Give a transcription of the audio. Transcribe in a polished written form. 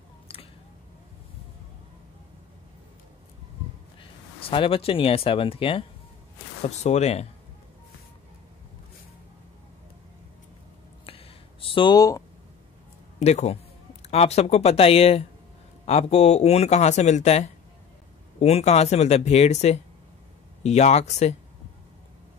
सारे बच्चे नहीं आए सेवन्थ के हैं, सब सो रहे हैं। सो देखो, आप सबको पता ही है आपको ऊन कहाँ से मिलता है। ऊन कहाँ से मिलता है? भेड़ से, याक से।